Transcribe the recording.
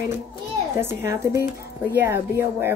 Doesn't have to be, but yeah, be aware.